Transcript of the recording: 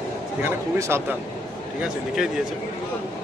এখানে খুবই সাবধান, ঠিক আছে, লিখেই দিয়েছে।